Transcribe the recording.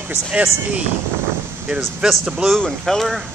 Focus SE. It is Vista Blue in color.